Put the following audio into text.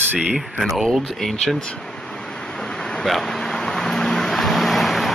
See an old ancient, well,